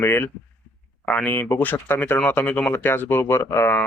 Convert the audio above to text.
मिळेल. आणि बघू शकता मित्रांनो, आता मी तुम्हाला त्याचबरोबर